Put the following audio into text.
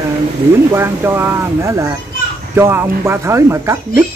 Điển quan cho nghĩa là cho ông Ba Thới mà cắt đứt.